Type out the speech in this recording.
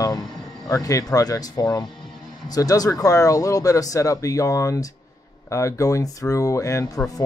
Arcade Projects forum. So it does require a little bit of setup beyond going through and